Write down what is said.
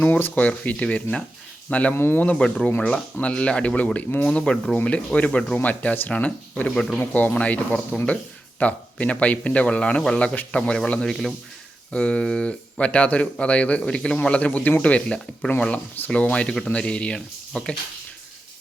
100 square feet വരുന്ന നല്ല 3 ബെഡ്റൂമുള്ള നല്ല അടിപൊളി വീട്. 3 ബെഡ്റൂമിൽ ഒരു ബെഡ്റൂം അറ്റാച്ച്ഡാണ്, ഒരു ബെഡ്റൂം കോമൺ ആയിട്ട് പുറത്തുണ്ട് കേട്ടോ. പിന്നെ പൈപ്പിന്റെ വെള്ളമാണ്. വെള്ളമൊക്കെ ഇഷ്ടം പോലെ, വെള്ളം ഒരിക്കലും പറ്റാത്തൊരു, അതായത് ഒരിക്കലും വെള്ളത്തിന് ബുദ്ധിമുട്ട് വരില്ല. എപ്പോഴും വെള്ളം സുലഭമായിട്ട് കിട്ടുന്ന ഒരു ഏരിയയാണ്. ഓക്കെ.